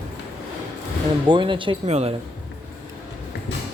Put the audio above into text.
Yani boyuna çekmiyorlar hep.